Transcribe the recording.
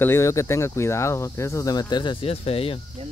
Que le digo yo que tenga cuidado, porque eso de meterse así es feo.